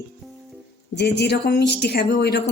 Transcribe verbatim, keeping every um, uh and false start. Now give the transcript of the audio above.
যে যেরকম মিষ্টি খাবে ওই রকম।